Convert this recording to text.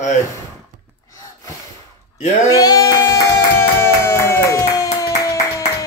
はい。イエーイ。